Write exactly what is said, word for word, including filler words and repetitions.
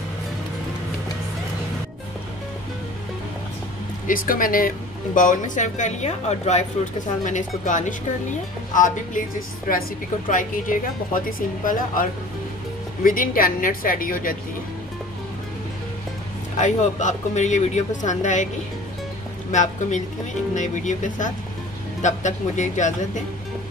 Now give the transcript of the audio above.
इसको मैंने बाउल में सर्व कर लिया और ड्राई फ्रूट्स के साथ मैंने इसको गार्निश कर लिया। आप भी प्लीज़ इस रेसिपी को ट्राई कीजिएगा, बहुत ही सिंपल है और with in ten minutes ready हो जाती है। I hope आपको मेरी ये वीडियो पसंद आएगी। मैं आपको मिलती हूँ एक नई वीडियो के साथ, तब तक मुझे इजाज़त दें।